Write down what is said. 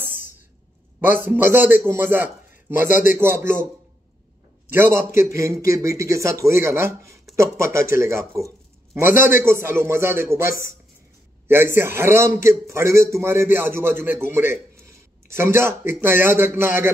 बस मजा देखो, मजा मजा देखो आप लोग। जब आपके बहन के बेटी के साथ होएगा ना, तब पता चलेगा आपको। मजा देखो सालो, मजा देखो बस। या ऐसे हराम के फड़वे तुम्हारे भी आजू बाजू में घूम रहे, समझा? इतना याद रखना। अगर।